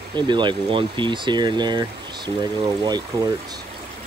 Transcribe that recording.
Maybe like one piece here and there, just some regular white quartz.